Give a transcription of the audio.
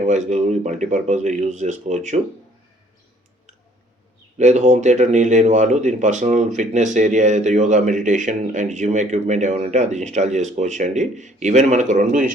వైజ్గా మల్టీపర్పస్గా యూజ్ చేసుకోవచ్చు. లేదు, home theatre need లేని వాళ్ళు దీని personal fitness area ఏదైతే yoga, meditation and gym equipment ఏమైనా ఉంటే అది ఇన్స్టాల్ చేసుకోవచ్చు అండి. ఈవెన్ మనకు రెండు.